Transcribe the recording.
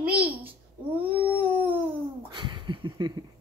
Me. Ooh.